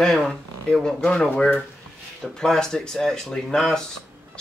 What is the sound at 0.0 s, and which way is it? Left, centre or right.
Speech, centre.